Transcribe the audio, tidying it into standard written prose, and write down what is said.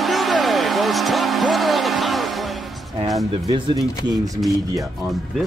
Dubé goes top corner on the power play. And the visiting team's media. On this